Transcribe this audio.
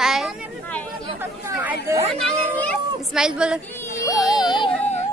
हाय, smile बोलो।